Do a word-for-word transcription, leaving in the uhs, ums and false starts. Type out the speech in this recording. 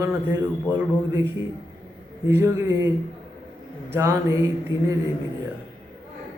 জগন্নাথের উপল ভোগ দেখি নিজ গৃহে যান এই তিনেরে মিলিয়া।